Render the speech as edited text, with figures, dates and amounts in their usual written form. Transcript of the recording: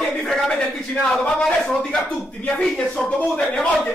Che mi frega a me del vicinato, ma adesso lo dico a tutti, mia figlia è sordomuta e mia moglie.